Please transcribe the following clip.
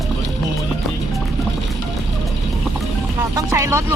บนภูจริง เราต้องใช้รถ